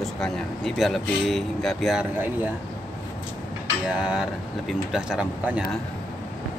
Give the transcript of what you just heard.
Tusukannya. Ini biar lebih nggak ini ya, biar lebih mudah cara bukanya.